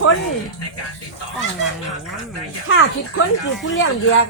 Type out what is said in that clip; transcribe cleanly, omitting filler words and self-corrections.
คน กล้องหลังเนี่ยยามมัน ถ้าผิดคนคือผู้เลี้ยงเบียร์